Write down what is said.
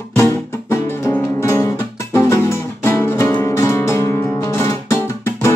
(no speech)